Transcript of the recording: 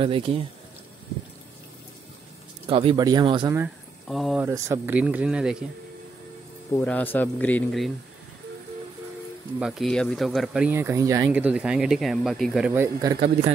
देखिए काफ़ी बढ़िया मौसम है और सब ग्रीन ग्रीन है, देखिए पूरा सब ग्रीन ग्रीन। बाकी अभी तो घर पर ही हैं, कहीं जाएंगे तो दिखाएंगे, ठीक है। बाकी घर का भी दिखाने।